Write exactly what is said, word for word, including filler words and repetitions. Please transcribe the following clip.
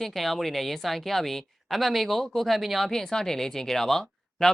င့်ခံရမှုတွေနဲ့ရင်ဆိုင်ခဲ့ရပြီး M M A ကိုကိုယ်ခံပညာဖြင့်စတင်လေ့ကျင့်ခဲ့တာပါ။